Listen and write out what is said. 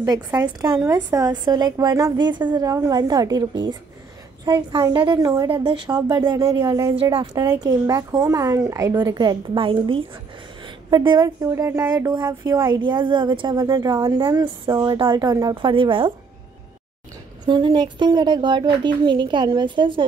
Big sized canvas. So like one of these is around 130 rupees. So I kinda didn't know it at the shop, but then I realized it after I came back home, and I do regret buying these. But they were cute and I do have few ideas which I wanna draw on them, so it all turned out for the well. So the next thing that I got were these mini canvases.